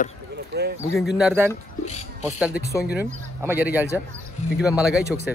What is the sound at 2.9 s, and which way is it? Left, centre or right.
Speech, centre.